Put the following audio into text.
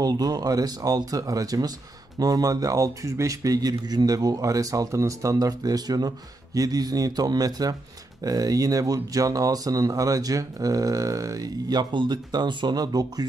Olduğu RS6 aracımız. Normalde 605 beygir gücünde bu RS6'nın standart versiyonu 700 Nm. Yine bu Can Alsın'ın aracı yapıldıktan sonra 900